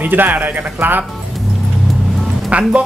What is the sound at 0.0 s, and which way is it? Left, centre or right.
Speech, right.